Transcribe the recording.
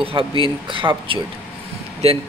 have been captured. Then